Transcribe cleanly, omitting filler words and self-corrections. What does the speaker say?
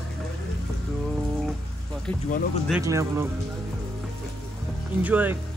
तो बाकी जवानों को देख लें आप लोग, इंजॉय।